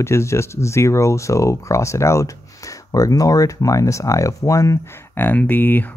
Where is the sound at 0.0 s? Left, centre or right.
Left.